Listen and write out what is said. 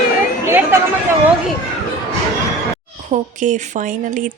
Plate ತಗೊಂಬಂದೆ ಹೋಗಿ. Okay, finally.